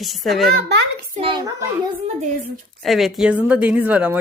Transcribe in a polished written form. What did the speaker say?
Kışı severim. Ben de kış severim ama yazında denizini çok severim. Evet, yazında deniz var ama.